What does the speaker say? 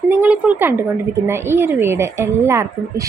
നിങ്ങളിപ്പോൾ കണ്ടുകൊണ്ടിരിക്കുന്ന ഈ ഒരു വീട് എല്ലാവർക്കും.